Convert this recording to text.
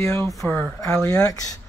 Video for AliEx.